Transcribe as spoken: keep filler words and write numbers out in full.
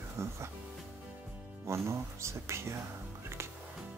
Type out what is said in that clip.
그가 모노, 세피아 뭐 이렇게.